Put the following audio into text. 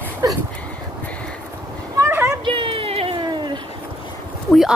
100! We